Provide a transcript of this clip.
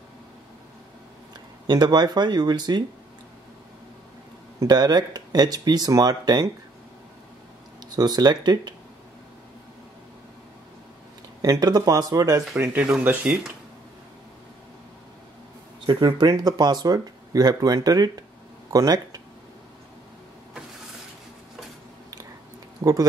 In the Wi-Fi you will see direct HP Smart Tank. So select it. Enter the password as printed on the sheet. So it will print the password. You have to enter it. Connect. Go to the